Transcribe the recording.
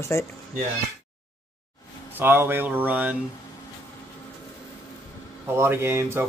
Worth it. Yeah. So I'll be able to run a lot of games.